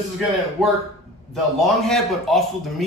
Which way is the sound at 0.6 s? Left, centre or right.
Centre.